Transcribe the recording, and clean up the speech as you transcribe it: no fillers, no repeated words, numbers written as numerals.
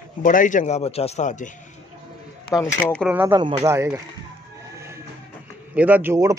بڑا ای چنگا بچہ استاد جی، تہانوں شوق کراؤنا، تہانوں مزہ آئے گا۔ ایہدا جوڑ۔